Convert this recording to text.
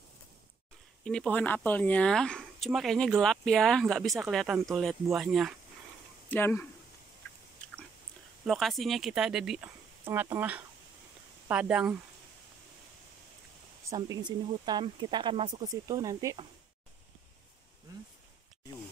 Ini pohon apelnya, cuma kayaknya gelap ya, nggak bisa kelihatan tuh lihat buahnya. Dan lokasinya kita ada di tengah-tengah padang. Samping sini hutan, kita akan masuk ke situ nanti.